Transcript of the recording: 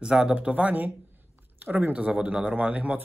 Zaadaptowani, robimy te zawody na normalnych mocach.